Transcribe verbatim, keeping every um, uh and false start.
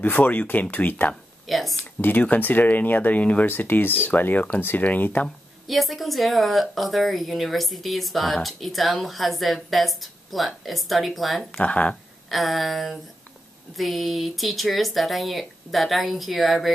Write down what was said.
Before you came to ITAM? Yes. Did you consider any other universities while you're considering ITAM? Yes, I consider other universities, but uh-huh. ITAM has the best plan, study plan. Uh-huh. And the teachers that are, that are in here are very